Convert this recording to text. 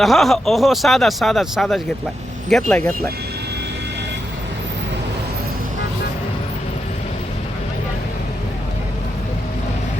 हो हो हो, साधा साधा साधाच घेतलाय घेतलाय घेतलाय.